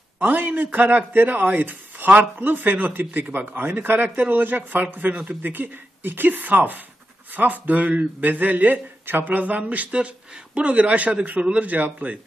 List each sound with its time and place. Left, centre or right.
0.2 s speech: right